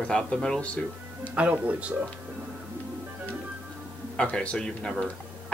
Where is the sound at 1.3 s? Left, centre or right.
Right.